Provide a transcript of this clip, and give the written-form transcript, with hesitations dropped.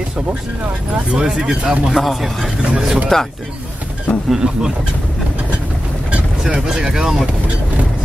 ¿Eso vos? No, no. Si vos decís que estábamos No, me asustaste. Sí, lo que pasa es que acá vamos.